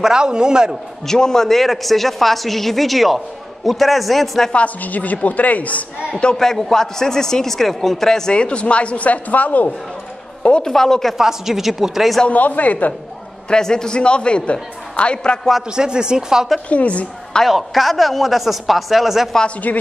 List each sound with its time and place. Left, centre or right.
0.0 s a man's voice: centre
1.0 s a woman's voice: centre
4.8 s speech: left
6.3 s a man's voice: centre
8.3 s speech: left
10.6 s a man's voice: centre
11.1 s speech: centre
12.3 s speech: left
13.5 s a man's voice: centre
15.7 s a man's voice: centre
16.6 s speech: left
17.5 s a woman's voice: centre
19.7 s speech: left